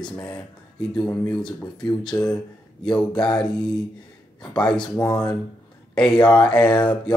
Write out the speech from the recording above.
Man. He doing music with Future, Yo Gotti, Spice One, AR Ab.